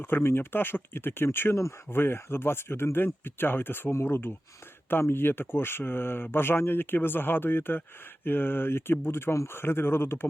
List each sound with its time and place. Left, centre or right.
0.0 s speech: left